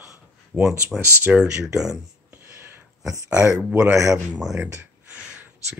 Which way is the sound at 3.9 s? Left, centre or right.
Right.